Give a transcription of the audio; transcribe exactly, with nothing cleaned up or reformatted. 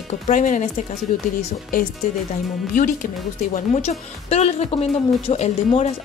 Primer. En este caso yo utilizo este de Diamond Beauty, que me gusta igual mucho, pero les recomiendo mucho el de Moras.